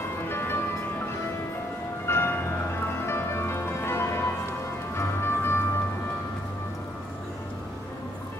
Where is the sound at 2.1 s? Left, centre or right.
Left.